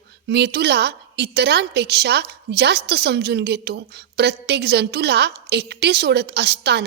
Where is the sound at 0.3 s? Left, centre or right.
Right.